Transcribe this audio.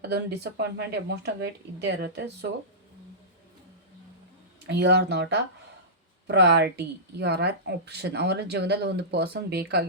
ಅದೊಂದು disappointment, emotional wait ಇದ್ದೇ ಇರುತ್ತೆ. So you are not a priority, you are an option. ಅವರ ಜೀವನದಲ್ಲಿ ಒಂದು ಪರ್ಸನ್ ಬೇಕಾಗಿ.